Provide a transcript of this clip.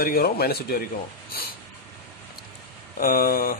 வரைக்கும் வரும்? -50 வரைக்கும்.